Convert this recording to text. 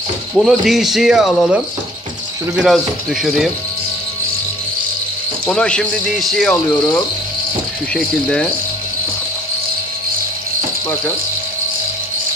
Bunu DC'ye alalım. Şunu biraz düşüreyim. Bunu şimdi DC'ye alıyorum. Şu şekilde. Bakın.